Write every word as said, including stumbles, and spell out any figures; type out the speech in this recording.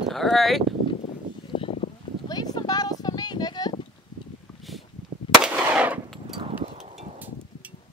All right. Leave some bottles for me, nigga.